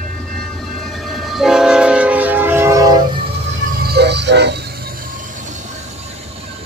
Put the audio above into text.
(no speech)